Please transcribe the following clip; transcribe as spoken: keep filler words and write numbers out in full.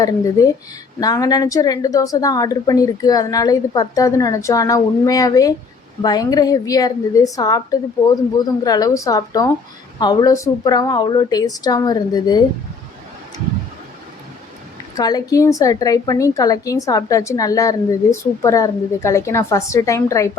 இருந்தது. நாங்கள் நினச்சோம் ரெண்டு தோசை தான் ஆர்டர் பண்ணியிருக்கு, அதனால இது பத்தாதுன்னு நினச்சோம். ஆனால் உண்மையாகவே பயங்கர ஹெவியாக இருந்தது. சாப்பிட்டது போதும் போதுங்கிற அளவு சாப்பிட்டோம். அவ்வளோ சூப்பராகவும் அவ்வளோ டேஸ்ட்டாகவும் இருந்தது. கலக்கியும் ச ட்ரை பண்ணி கலக்கியும் சாப்பிட்டாச்சு. நல்லா இருந்தது, சூப்பராக இருந்தது கலக்கி. நான் first time try.